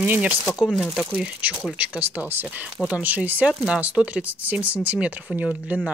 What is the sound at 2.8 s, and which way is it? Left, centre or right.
Speech, right.